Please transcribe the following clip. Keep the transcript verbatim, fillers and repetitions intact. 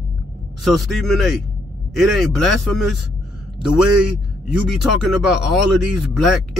So Stephen A, it ain't blasphemous the way you be talking about all of these black